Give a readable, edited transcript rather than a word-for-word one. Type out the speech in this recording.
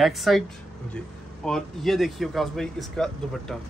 Back side जी। और ये देखिए वकास भाई इसका दुपट्टा।